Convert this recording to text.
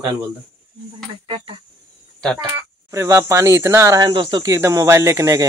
बोल दो टाटा। टाटा। अरे बाप, पानी इतना आ रहा है दोस्तों कि एकदम मोबाइल लेके नहीं गए।